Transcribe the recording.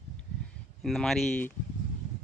இந்த மாதிரி.